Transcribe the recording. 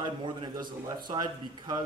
More than it does the left side because